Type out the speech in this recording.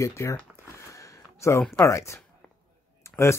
Get there. So, all right. Let's